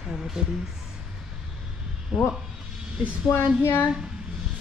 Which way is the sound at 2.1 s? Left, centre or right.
Right.